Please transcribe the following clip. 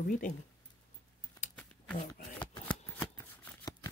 Reading. All right.